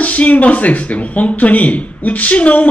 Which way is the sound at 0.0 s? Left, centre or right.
Left.